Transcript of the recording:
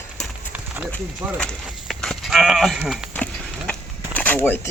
એટલે તું ભરે છે. ઓય.